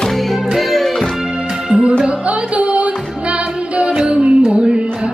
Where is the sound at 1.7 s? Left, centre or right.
Right.